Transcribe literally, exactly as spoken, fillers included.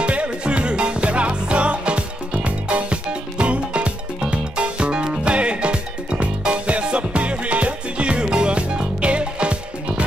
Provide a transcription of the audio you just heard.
Very true. There are some who think they're superior to you. If